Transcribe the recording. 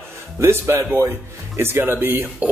This bad boy is gonna be